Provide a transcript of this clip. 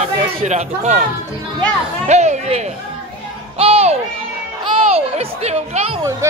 Knock that shit out the park. Yeah. Hell yeah. Oh, it's still going, baby.